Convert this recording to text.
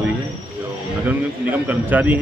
हुई है। जो नगर निगम कर्मचारी।